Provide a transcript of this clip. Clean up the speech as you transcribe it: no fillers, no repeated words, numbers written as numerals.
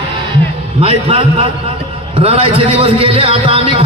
माहित ना? रडायचे दिवस गेले, आता आम्ही.